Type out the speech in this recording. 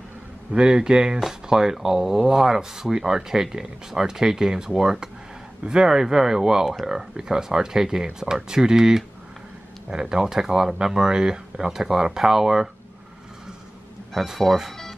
Video games, played a lot of sweet arcade games. Arcade games work very, very well here because arcade games are 2D and they don't take a lot of memory, they don't take a lot of power. Henceforth,